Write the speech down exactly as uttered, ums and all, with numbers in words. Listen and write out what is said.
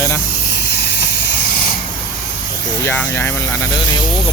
นะ โอ้โหยางอย่าให้มันอันนั้นเด้อนี่โอ้